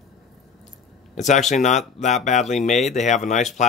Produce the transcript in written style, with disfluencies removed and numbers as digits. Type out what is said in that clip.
It's actually not that badly made. They have a nice plastic.